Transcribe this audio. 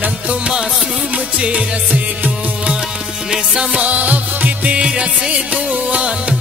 نن تو معصوم چیر اسے گوان، نے سما اف کہ دیر اسے گوان۔